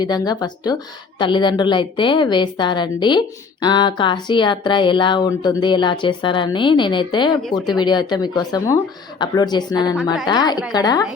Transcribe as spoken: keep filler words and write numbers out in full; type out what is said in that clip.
విధంగా ఫస్ట్ తల్లిదండ్రులు అయితే వేస్తారండి. కాశీయాత్ర ఎలా ఉంటుంది, ఎలా చేస్తారని నేనైతే పూర్తి వీడియో అయితే మీకోసము అప్లోడ్ చేసినాను అనమాట. ఇక్కడ.